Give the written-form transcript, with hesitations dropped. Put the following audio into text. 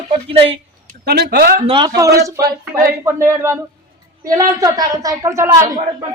પડતી નહીં. તને હા? ના પાડું છું, બાઈક ઉપર નહીં હેડવાનું. પેલા તો તારે સાયકલ ચલાવવાની. ખબર જ.